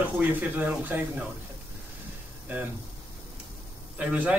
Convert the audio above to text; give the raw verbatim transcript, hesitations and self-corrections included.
Goede virtuele omgeving nodig hebt. Um, E W S I.